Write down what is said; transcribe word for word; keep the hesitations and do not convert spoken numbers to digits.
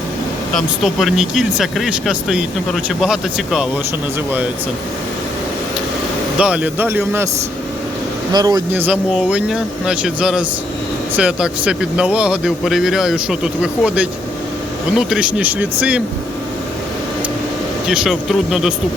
Там стопорні кільця, кришка стоїть. Ну, коротше, багато цікавого, що називається. Далі, далі у нас народні замовлення. Значить, зараз це я так все підналагодив, перевіряю, що тут виходить. Внутрішні шліци, ті, що в труднодоступних.